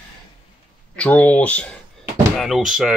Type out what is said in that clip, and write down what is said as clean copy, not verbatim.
Drawers, and also